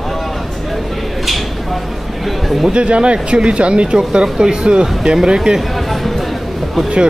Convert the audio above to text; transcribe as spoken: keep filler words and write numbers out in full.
तो मुझे जाना एक्चुअली चांदनी चौक तरफ, तो इस कैमरे के कुछ।